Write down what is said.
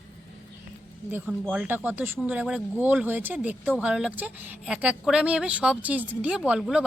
দেখুন বলটা কত সুন্দর একবারে গোল হয়েছে, দেখতেও ভালো লাগছে। এক এক করে আমি এবার সব চিজ দিয়ে বলগুলো।